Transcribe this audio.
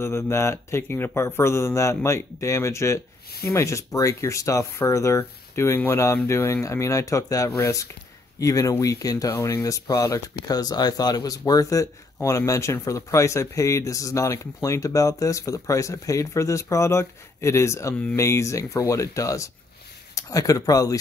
Than that, taking it apart further than that might damage it. You might just break your stuff further doing what I'm doing. I mean, I took that risk even a week into owning this product because I thought it was worth it. I want to mention, for the price I paid, this is not a complaint about this. For the price I paid for this product, it is amazing for what it does. I could have probably